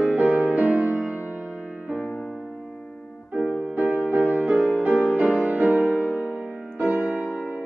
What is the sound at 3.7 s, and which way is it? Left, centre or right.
Music, right.